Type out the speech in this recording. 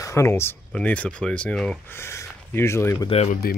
Tunnels beneath the place. You know, usually that would be